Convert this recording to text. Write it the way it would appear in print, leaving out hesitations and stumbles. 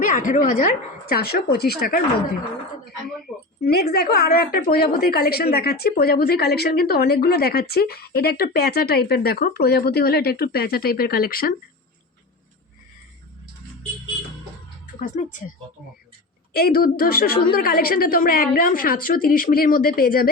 18,425 টাকার মধ্যে। নেক্সট দেখো, আরও একটা প্রজাপতির কালেকশন দেখাচ্ছি। প্রজাপতির কালেকশন কিন্তু অনেকগুলো দেখাচ্ছি। এটা একটা প্যাঁচা টাইপের দেখো, প্রজাপতি হলে এটা একটু প্যাঁচা টাইপের কালেকশন। ফোকাস নিচ্ছে। এই দুর্ধর্ষ সুন্দর কালেকশনটা তোমরা 1 গ্রাম 730 মিলির মধ্যে পেয়ে যাবে।